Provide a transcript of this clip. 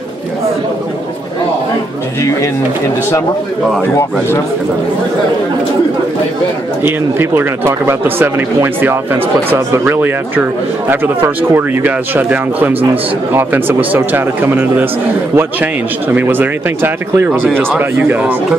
Yes. Did you in December? Did you walk in December? Yes, I did. Ian, people are going to talk about the 70 points the offense puts up, but really after the first quarter, you guys shut down Clemson's offense that was so touted coming into this. What changed? I mean, was there anything tactically, or was it just about you guys?